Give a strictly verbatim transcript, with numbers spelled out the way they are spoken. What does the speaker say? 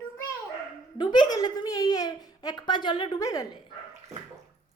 ডুবে গেলে তুমি? এই এক পা জলে ডুবে গেলে?